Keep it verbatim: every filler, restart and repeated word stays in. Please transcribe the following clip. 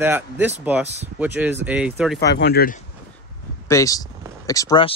That this bus, which is a thirty-five hundred based express.